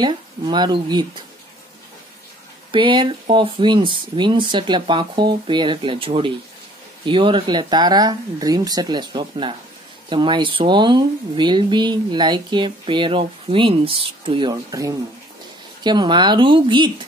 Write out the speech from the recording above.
મારું ગીત. Pair of wings, wings એટલે પાંખો, પેર એટલે જોડી, યોર એટલે તારા, ડ્રીમ્સ એટલે સ્વપ્ન. કે my song will be like a pair of wings to your dream, કે મારું ગીત.